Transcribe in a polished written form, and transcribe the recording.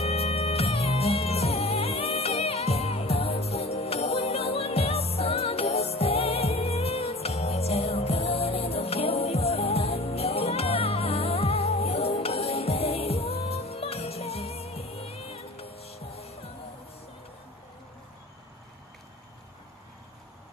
When no one else understands, can we tell God and the whole world I'm your man, you're my man? Can't you just feel how much I love you?